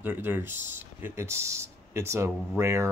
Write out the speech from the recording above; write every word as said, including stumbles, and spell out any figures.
There, there's it, it's it's a rare.